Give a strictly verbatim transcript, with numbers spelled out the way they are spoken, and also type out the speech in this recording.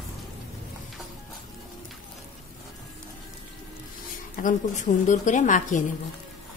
এখন খুব সুন্দর করে মাখিয়ে নেব।